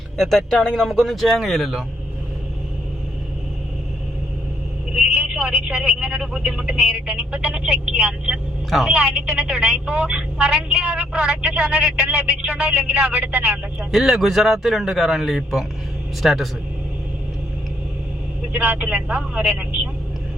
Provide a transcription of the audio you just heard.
തെറ്റാണെങ്കിൽ നമുക്കൊന്നും ചെയ്യാൻ കഴിയില്ലല്ലോ. Really sorry sir, ഇങ്ങനെ ഒരു ബുദ്ധിമുട്ട് നേരിട്ടാണ്. ഇപ്പൊ തന്നെ ചെക്ക് ചെയ്യാം സർ. ലൈനിൽ തന്നെ തുടരാം. ഇപ്പോ കറന്റ്ലി ആ ഒരു പ്രോഡക്റ്റ് സാറിന് റിട്ടേൺ ലഭിച്ചിട്ടുണ്ടോ, ഇല്ലെങ്കിൽ അവിടെ തന്നെ ഉണ്ടോ സർ? ഇല്ല, ഗുജറാത്തിലുണ്ട് കറന്റ് ഇപ്പം സ്റ്റാറ്റസ്. ഗുജറാത്തിലുണ്ടോ? ഒരേ നിമിഷം.